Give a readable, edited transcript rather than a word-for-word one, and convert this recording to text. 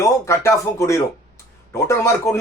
Cut ஆஃபும் கூடிரும். Total mark.